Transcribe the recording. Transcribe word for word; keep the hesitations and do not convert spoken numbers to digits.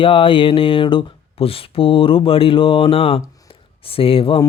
నేడు పుస్పూరు బడిలోన సేవ.